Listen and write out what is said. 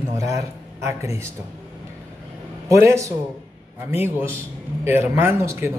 Ignorar a Cristo. Por eso, amigos, hermanos que nos